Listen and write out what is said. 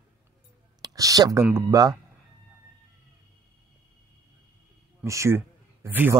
Chèf gang Boutba, misye viv.